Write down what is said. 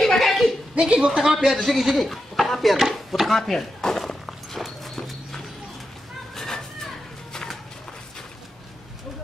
Vai cair aqui. Vem aqui, vou tacar uma pedra. Cheguei, cheguei. Vou tacar uma pedra. Vou tacar uma pedra.